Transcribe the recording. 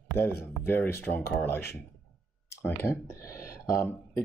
That is a very strong correlation. Okay. It